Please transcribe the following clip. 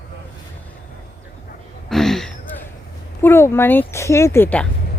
পুরো মানে ক্ষেত এটা।